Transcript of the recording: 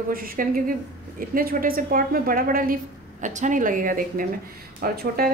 कोशिश करें, क्योंकि इतने छोटे से पॉट में बड़ा बड़ा लीफ अच्छा नहीं लगेगा देखने में, और छोटा।